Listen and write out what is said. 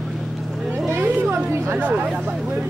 I know, but where